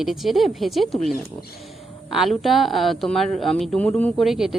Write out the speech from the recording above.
নেড়ে চেড়ে ভেজে তুলে নেব। আলুটা তোমার আমি ডুমু ডুমু করে কেটে।